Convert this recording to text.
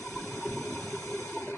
(no speech)